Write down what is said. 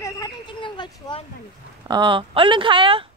사진 찍는 걸 좋아한다니까. 얼른 가요.